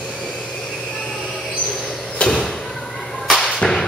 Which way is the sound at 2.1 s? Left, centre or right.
Centre.